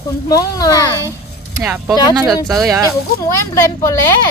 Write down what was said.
คุณมงmà. Dạ, bố cái nó thật sự vậy. Thì cũng muốn em lên bò lẽ.